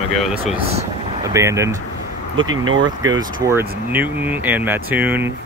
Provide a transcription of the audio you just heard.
Ago, this was abandoned. Looking north goes towards Newton and Mattoon.